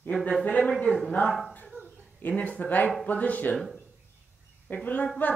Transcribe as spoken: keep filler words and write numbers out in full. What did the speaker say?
If the filament is not in its right position, it will not work.